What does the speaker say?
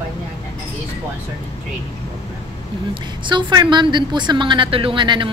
Kumpanya na nag-sponsor ng training program. So far, ma'am, dun po sa mga natulungan na ng